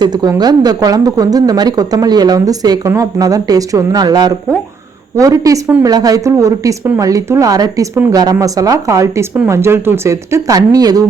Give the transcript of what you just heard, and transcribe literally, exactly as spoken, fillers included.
சேர்த்துக்கோங்க. இந்த குழம்புக்கு வந்து இந்த மாதிரி கொத்தமல்லி இலை வந்து சேர்க்கணும். அப்படின்னா தான் டேஸ்ட் வந்து நல்லாயிருக்கும். ஒரு டீஸ்பூன் மிளகாய்த்தூள், ஒரு டீஸ்பூன் மல்லித்தூள், அரை டீஸ்பூன் கரம் மசாலா, கால் டீஸ்பூன் மஞ்சள் தூள் சேர்த்துட்டு தண்ணி எதுவும்.